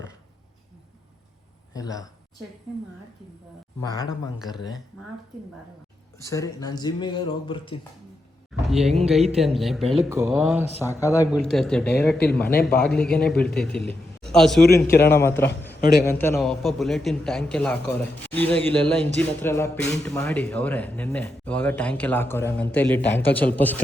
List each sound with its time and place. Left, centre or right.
1.7 s speech: centre
3.8 s speech: centre
6.2 s speech: centre
8.5 s a sound: centre
9.6 s a man's voice: centre
10.8 s speech: centre
11.3 s a man's voice: centre
12.3 s speech: left
12.6 s a man's voice: centre